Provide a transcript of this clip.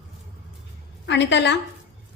आणि त्याला